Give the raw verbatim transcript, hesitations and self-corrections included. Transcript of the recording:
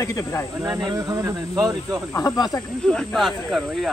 किते फिराए। नहीं नहीं सॉरी सॉरी। हां बस बस करो यार।